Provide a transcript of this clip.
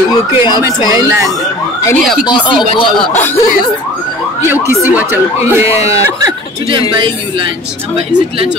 UK Moment accent. Land. I need a bottle of water. Yes. Hiyo ukisi wacha huko. Yeah. Today I'm buying you lunch. Is it lunch?